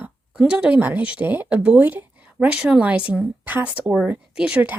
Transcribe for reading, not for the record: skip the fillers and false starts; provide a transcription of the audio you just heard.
긍정적인 말을 해주되 avoid rationalizing past or future.